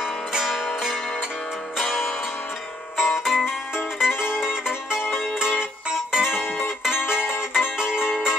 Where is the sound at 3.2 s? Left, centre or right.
Centre.